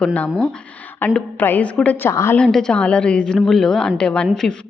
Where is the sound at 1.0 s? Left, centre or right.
Left.